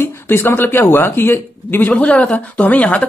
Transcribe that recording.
तो इसका मतलब क्या हुआ कि ये डिविजिबल हो जा रहा था, तो हमें यहां तक।